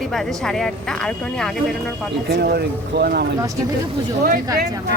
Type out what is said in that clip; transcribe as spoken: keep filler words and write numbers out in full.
বাজে সাড়ে আটটা, আর একটুখানি আগে বেরোনোর কথা ছিল। দশটা থেকে পুজো, ঠিক আছে।